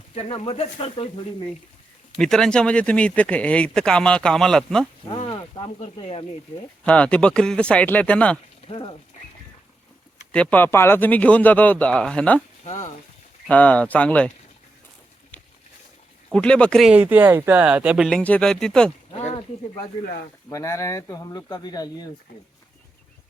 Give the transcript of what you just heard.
त्यांना मदत करतोय थोडी मी. मित्रांच्या म्हणजे तुम्ही इथे हे इथं कामालात ना? हा, काम करतोय आम्ही इथे. हा, ते बकरी तिथे साईडला आहे ना? हा. ते पाळा तुम्ही घेऊन जाता है ना? हा. हा, चांगलं आहे. कुठले बकरी आहे इथे आहे त्या त्या बिल्डिंगच्या इथं आहे तिथं? हा, तिथे बाजूला. बना रहे हैं तो हम लोग का भी डालिए उसको.